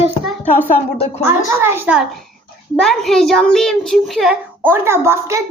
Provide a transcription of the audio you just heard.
Göster. Tamam, sen burada konuş. Arkadaşlar, ben heyecanlıyım çünkü orada basket.